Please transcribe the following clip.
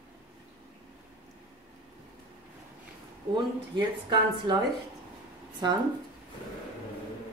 Und jetzt ganz leicht, sanft.